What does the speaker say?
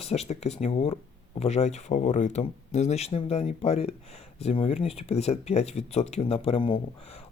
Все ж таки Снігур вважають фаворитом незначним в даній парі з ймовірністю 55% на перемогу.